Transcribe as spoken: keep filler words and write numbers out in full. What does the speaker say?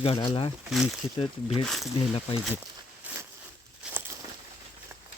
गडाला निश्चितच भेट द्यायला पाहिजे.